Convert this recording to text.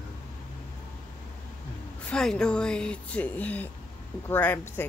Find a way to grab things.